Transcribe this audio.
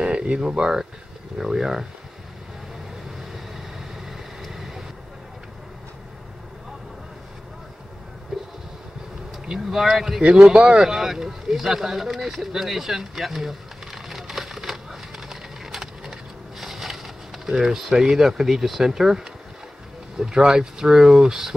Eid Mubarak. There we are. Eid Mubarak. Eid Mubarak. Donation. Yeah. There's Sayyida Khadija Center. The drive-through.